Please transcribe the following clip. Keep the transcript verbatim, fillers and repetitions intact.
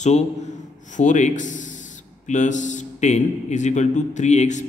So four x plus ten is equal to three x.